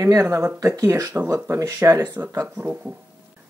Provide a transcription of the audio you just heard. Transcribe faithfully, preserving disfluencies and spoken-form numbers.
Примерно вот такие, что вот помещались вот так в руку.